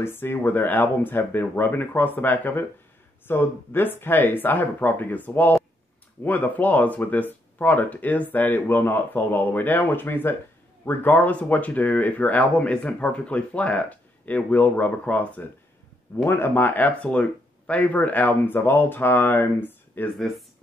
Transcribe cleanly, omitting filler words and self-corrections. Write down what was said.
See where their albums have been rubbing across the back of it. So this case, I have it propped against the wall. One of the flaws with this product is that it will not fold all the way down, which means that regardless of what you do, if your album isn't perfectly flat, it will rub across it. One of my absolute favorite albums of all times is this.